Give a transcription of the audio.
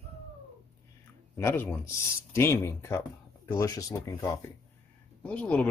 And that is one steaming cup of delicious looking coffee. Now, there's a little bit